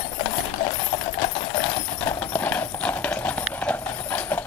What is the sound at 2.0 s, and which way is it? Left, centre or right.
Clip-clop, left.